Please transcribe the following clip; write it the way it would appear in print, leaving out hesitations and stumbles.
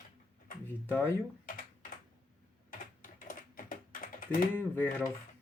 Вітаю. Ти виграв.